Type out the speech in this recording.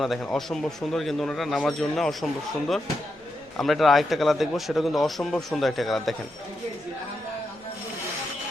দেখেন অসম্ভব সুন্দর কিন্তু ওনাটা, নামাজি ওড়না, অসম্ভব সুন্দর। আমরা এটা আরেকটা কালার দেখবো, সেটা কিন্তু অসম্ভব সুন্দর একটা কালার দেখেন।